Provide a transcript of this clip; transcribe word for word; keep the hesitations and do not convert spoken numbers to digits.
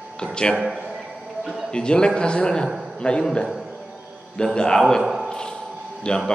Kecat, ya jelek hasilnya, nggak indah dan nggak awet, gampang.